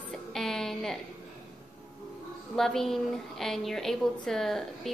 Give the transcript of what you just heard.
And loving, and you're able to be